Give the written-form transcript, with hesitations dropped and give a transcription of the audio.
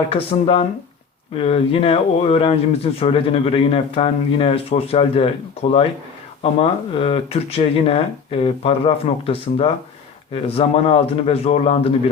Arkasından yine o öğrencimizin söylediğine göre yine fen, yine sosyal de kolay ama Türkçe yine paragraf noktasında zaman aldığını ve zorlandığını.